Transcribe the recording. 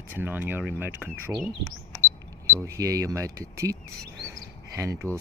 Button on your remote control. You'll hear your motor teat and it will